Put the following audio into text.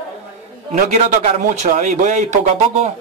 No quiero tocar mucho, David, voy a ir poco a poco.